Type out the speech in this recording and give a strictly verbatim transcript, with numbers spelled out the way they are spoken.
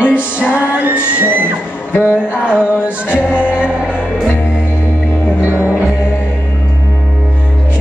Wish I could change, but I was carried away.